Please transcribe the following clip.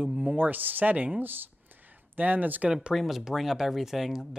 More settings, then it's going to pretty much bring up everything.